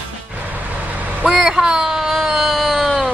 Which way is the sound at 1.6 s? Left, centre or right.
Centre.